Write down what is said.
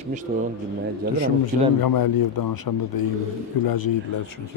Toyuğun gülməyə gəlir, amma Düşünmürsən, İlham Əliyev danışanda da eyni güləcəkdilər çünki.